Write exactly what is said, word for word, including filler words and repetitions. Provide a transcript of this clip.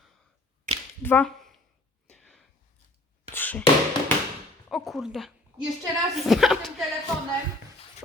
Dwa. Trzy. O kurde. Jeszcze raz z tym telefonem.